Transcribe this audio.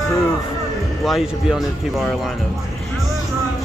Prove why he should be on this PBR lineup.